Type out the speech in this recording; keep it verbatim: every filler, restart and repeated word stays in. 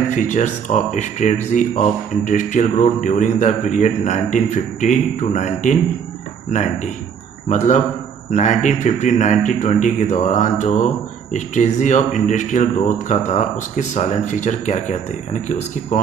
Features of strategy of industrial growth during the period nineteen fifty to nineteen ninety, मतलब nineteen fifty nineteen twenty के दौरान जो strategy of industrial growth का था उसके silent feature क्या क्या थे, यानी कि उसकी कौन।